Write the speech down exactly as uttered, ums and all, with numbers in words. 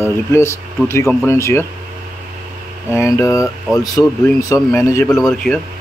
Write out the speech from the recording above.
Replace two three components here, and uh, also doing some manageable work here.